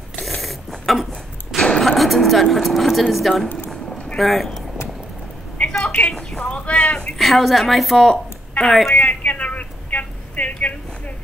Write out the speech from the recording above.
Hudson's done. Hudson is done. Alright. It's all Caden's fault though. How is that my fault? Alright. Oh my god, get.